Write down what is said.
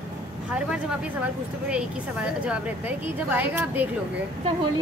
हर बार जब आप ये सवाल पूछते हो, मेरा एक ही सवाल जवाब रहता है कि जब आएगा आप देख लोगे। अच्छा, होली।